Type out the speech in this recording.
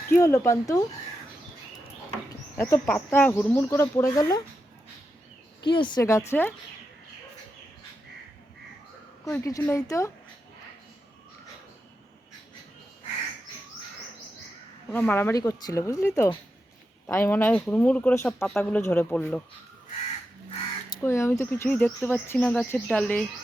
কি হলো পান্তু? এত পাতা হুড়মুড় করে পড়ে গেল, কি এসছে গাছে? কই কিছু নেই তো। ওরা মারামারি করছিল বুঝলি তো, তাই মনে হয় হুড়মুড় করে সব পাতাগুলো ঝরে পড়লো। কই আমি তো কিছুই দেখতে পাচ্ছি না গাছের ডালে।